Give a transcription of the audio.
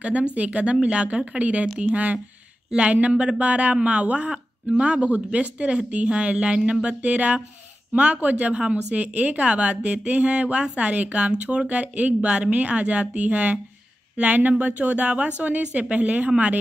कदम से कदम मिलाकर खड़ी रहती हैं। लाइन नंबर 12, माँ बहुत व्यस्त रहती हैं। लाइन नंबर 13, माँ को जब हम उसे एक आवाज़ देते हैं वह सारे काम छोड़कर एक बार में आ जाती है। लाइन नंबर 14, वह सोने से पहले हमारे।